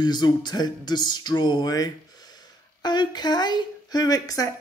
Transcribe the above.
Weaselton Destroy. Okay, who exactly?